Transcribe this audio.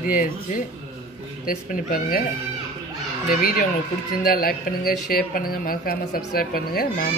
Ready ஆயிடுச்சு. Taste பண்ணி பாருங்கள். இந்த வீடியோ உங்களுக்கு பிடிச்சிருந்தா லைக் பண்ணுங்கள், ஷேர் பண்ணுங்கள், மறக்காமல் சப்ஸ்கிரைப் பண்ணுங்கள். மாமா.